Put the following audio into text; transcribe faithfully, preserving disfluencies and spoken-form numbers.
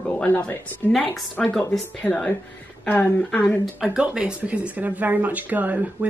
I love it. Next, I got this pillow, um, and I got this because it's gonna very much go with